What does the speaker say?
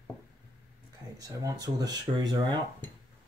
Okay, so once all the screws are out,